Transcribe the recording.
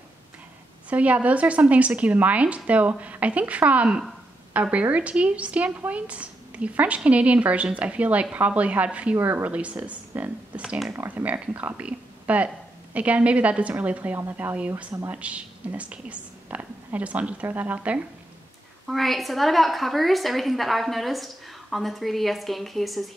So yeah, those are some things to keep in mind, though I think from a rarity standpoint, the French-Canadian versions I feel like probably had fewer releases than the standard North American copy. But again, maybe that doesn't really play on the value so much in this case, but I just wanted to throw that out there. All right, so that about covers everything that I've noticed on the 3DS game cases.